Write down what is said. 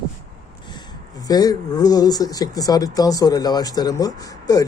Ve rulo şeklinde sardıktan sonra lavaşlarımı böyle.